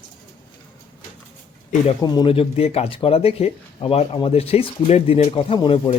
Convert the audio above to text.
এইরকম মনোযোগ দিয়ে কাজ করা দেখে আবার আমাদের সেই স্কুলের দিনের কথা মনে পড়ে।